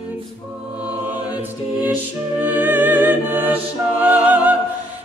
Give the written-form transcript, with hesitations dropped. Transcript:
Entfalt die schöne Schar.